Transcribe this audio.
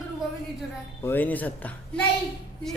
हो ही नहीं सकता। नहीं।